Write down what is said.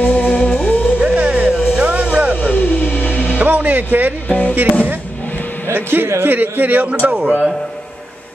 Yeah, John Rutland. Come on in, Kitty. Kitty cat. And Kitty, open the door. Right.